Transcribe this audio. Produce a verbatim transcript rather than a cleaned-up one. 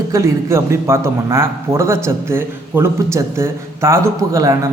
இருக்குது அப்படின்னு பார்த்தோம்னா புரதச்சத்து, கொழுப்புச்சத்து, தாதுப்புகளான.